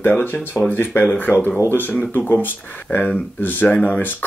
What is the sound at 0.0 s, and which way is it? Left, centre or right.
Speech, left.